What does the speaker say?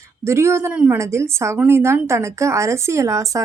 துரியோதனன் மனதில் சகுனிதான் தனக்கு அரசியல் ஆசான்.